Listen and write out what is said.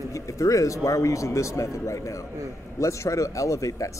If there is, why are we using this method right now? Let's try to elevate that.